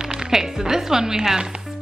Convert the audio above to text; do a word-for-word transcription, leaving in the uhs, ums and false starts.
Okay, so this one we have